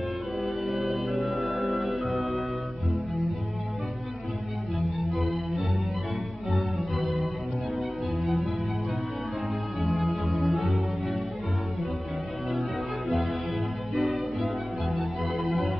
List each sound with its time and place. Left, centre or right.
0.7 s music: centre
4.7 s organ: centre
6.5 s music: centre
9.8 s music: centre
13.9 s music: centre